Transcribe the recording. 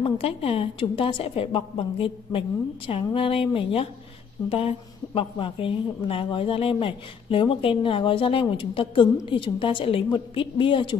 Bằng cách là chúng ta sẽ phải bọc bằng cái bánh tráng ralem này nhá. Chúng ta bọc vào cái lá gói ralem này. Nếu mà cái lá gói ralem của chúng ta cứng thì chúng ta sẽ lấy một ít bia chúng.